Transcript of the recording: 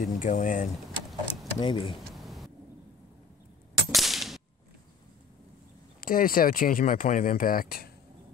Didn't go in. Maybe. I just have a change in my point of impact.